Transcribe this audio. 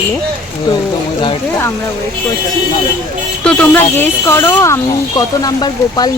তো এই যে আমরা ওয়েট করছি। তো তোমরা গেস করো আমি কত নাম্বার গোপাল।